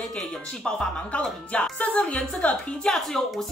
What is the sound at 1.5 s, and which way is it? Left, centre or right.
Speech, left.